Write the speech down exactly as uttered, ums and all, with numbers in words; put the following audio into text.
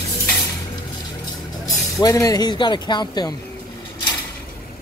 Wait a minute, he's got to count them.